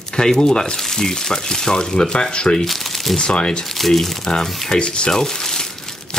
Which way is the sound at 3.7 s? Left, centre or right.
Centre.